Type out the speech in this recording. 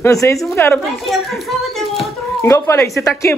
Vocês ficaram... Mas eu pensava de outro. Igual eu falei, você tá queimando.